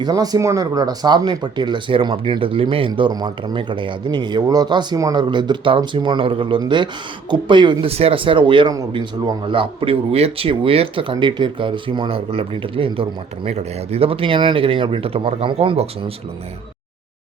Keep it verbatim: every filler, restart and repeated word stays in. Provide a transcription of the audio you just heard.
இதெல்லாம் சீமானவர்களோட சாதனை பட்டியலில் சேரும் அப்படின்றதுலையுமே எந்த ஒரு மாற்றமே கிடையாது. நீங்கள் எவ்வளோ தான் சீமானவர்கள் எதிர்த்தாலும் சீமானவர்கள் வந்து குப்பை வந்து சேர சேர உயரும் அப்படின்னு சொல்லுவாங்கல்ல, அப்படி ஒரு உயர்ச்சியை உயர்த்த கண்டுகிட்டே இருக்காரு சீமானவர்கள் அப்படின்றதுல எந்த ஒரு மாற்றமே கிடையாது. இதை பற்றி நீங்கள் என்ன நினைக்கிறீங்க அப்படின்றத மறக்காம கமெண்ட் பாக்ஸ் வந்து சொல்லுங்கள்.